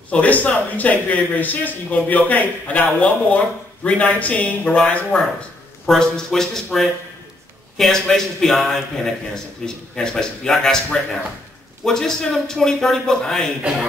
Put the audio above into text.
So this is something you take very, very seriously. You're going to be okay. I got one more, 319 Verizon Wireless. Person switched to Sprint. Cancellation fee. I ain't paying that cancellation fee. I got Sprint now. Well, just send them 20, 30 bucks. I ain't paying.